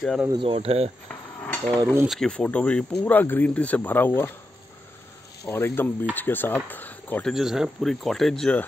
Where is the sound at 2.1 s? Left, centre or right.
Centre; by 4.3 s left.